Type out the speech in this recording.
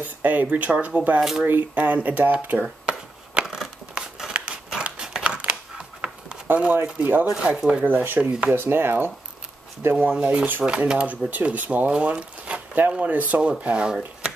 A rechargeable battery and adapter. Unlike the other calculator that I showed you just now, the one that I used for in Algebra 2, the smaller one, that one is solar powered.